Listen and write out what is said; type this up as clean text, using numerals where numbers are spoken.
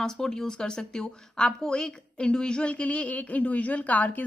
Transport use कर सकते हो। आपको एक इंडिविजुअल के लिए एक इंडिविजुअल कार की।